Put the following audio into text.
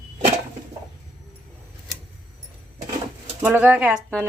మునగాకు వేస్తున్నాను.